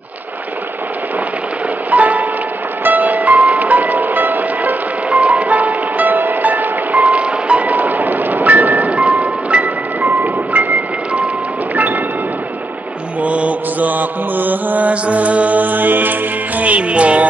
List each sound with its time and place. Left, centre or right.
1.9 s music: right
5.1 s music: right
13.2 s mantra: right